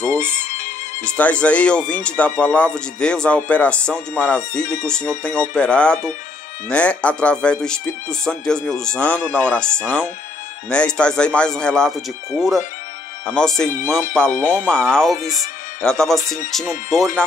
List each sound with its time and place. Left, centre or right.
0.4 s music: left
1.0 s speech: centre